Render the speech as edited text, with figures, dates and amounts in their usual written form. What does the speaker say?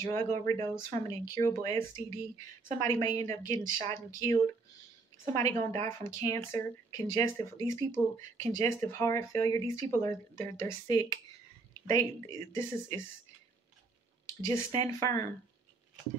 Drug overdose, from an incurable STD. Somebody may end up getting shot and killed. Somebody gonna die from cancer, congestive. These people, congestive heart failure. These people are, they're sick. Just stand firm.